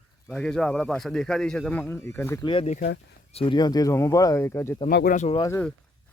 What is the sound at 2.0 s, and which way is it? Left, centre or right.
Speech, left.